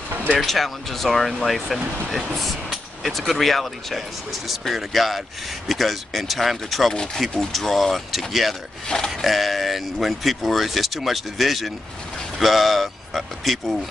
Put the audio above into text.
Their challenges are in life, and it's a good reality check. It's the Spirit of God, because in times of trouble, people draw together. And when there's too much division, people